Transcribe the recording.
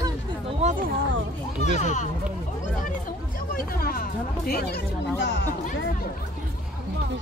너무하잖아. 돼지같이 본다.